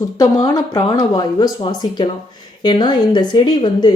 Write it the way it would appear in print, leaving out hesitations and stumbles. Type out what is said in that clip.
சுத்தமான பிராணவாயுவை சுவாசிக்கலாம். ஏன்னா இந்த செடி வந்து